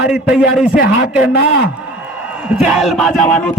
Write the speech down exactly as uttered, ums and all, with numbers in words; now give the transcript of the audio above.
મારી તૈયારી છે, હા કે ના? જેલમાં જવાનું.